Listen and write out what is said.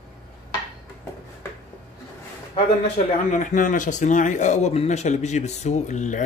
هذا النشا اللي عندنا نحن نشا صناعي أقوى من النشا اللي بيجي بالسوق.